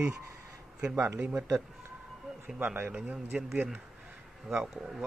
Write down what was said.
Phiên bản limited, phiên bản này là những diễn viên gạo.